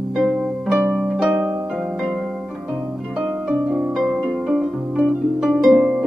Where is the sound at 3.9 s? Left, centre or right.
Centre.